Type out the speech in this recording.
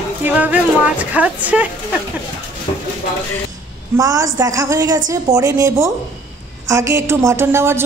কিভাবে মাছ খাচ্ছে। মাছ দেখা হয়ে গেছে, পরে নেব, আগে একটু মাটন নেওয়ার।